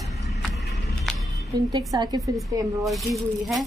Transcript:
Pintex आके फिर इस पर एम्ब्रॉयडरी हुई है।